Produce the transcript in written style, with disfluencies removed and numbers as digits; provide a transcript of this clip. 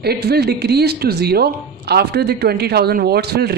It will decrease to 0 after the 20,000 watts will